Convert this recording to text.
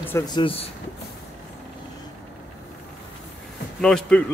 Sensors. Nice boot.